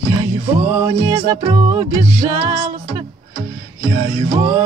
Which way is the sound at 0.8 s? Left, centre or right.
Centre.